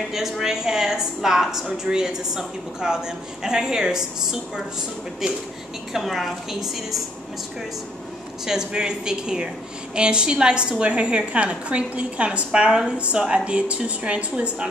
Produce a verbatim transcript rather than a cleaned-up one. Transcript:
Desiree has locks, or dreads as some people call them, and her hair is super, super thick. You can come around. Can you see this, Mister Chris? She has very thick hair, and she likes to wear her hair kind of crinkly, kind of spirally, so I did two strand twists on.